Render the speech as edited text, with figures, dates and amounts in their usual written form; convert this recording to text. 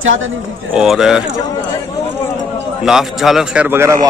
और नाफ झालर खैर वगैरह वो।